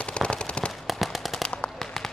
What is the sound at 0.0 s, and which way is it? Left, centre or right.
Machine gun, centre.